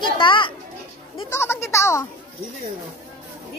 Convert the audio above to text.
Kita. Dito ka magkita oh.